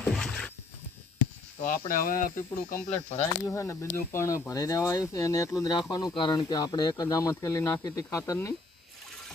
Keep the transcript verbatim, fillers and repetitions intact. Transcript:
તો આપણે હવે પીપળું કમ્પ્લીટ ભરાઈ ગયું છે ને બીજું પણ ભરાઈ રહેવા આવ્યું છે, એને એટલું જ રાખવાનું, કારણ કે આપણે એક જ આમાં થેલી નાખી હતી ખાતરની.